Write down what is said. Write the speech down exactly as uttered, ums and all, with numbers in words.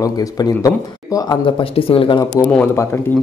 Guess பண்ணியிருந்தோம். இப்போ அந்த ஃபஸ்ட்டு சிங்கிளுக்கான ப்ரோமோ வந்து பார்த்தா டீம்.